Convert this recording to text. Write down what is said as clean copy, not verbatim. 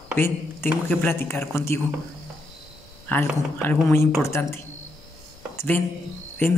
Ven, tengo que platicar contigo. Algo muy importante. Ven, ven.